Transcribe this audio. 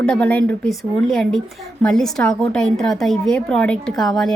99 rupees only అండి. మళ్ళీ stock out అయిన తర్వాత ఇవే ప్రోడక్ట్ కావాలి.